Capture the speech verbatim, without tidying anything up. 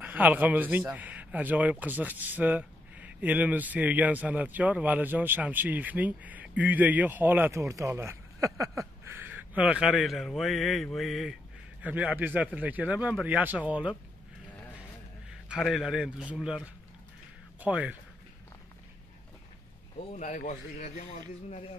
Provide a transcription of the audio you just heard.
Xalqimizning ajoyib qiziqchisi, elimiz sevgan san'atkor Valijon Shamshiyevning uydagi holati, o'rtoqlar. Mana qaranglar, voy ey, voy ey. Men обязательно kelaman, bir yashiq olib. Qaranglar endi, uzumlar qoyil. O, nari boshidagilarni ham oldingizmi, nari?